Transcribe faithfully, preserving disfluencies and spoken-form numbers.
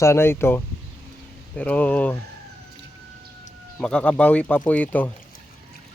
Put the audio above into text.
Sana ito. Pero makakabawi pa po ito.